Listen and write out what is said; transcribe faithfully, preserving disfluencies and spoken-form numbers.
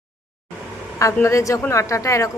আপনাদের যখন আটাটা এরকম।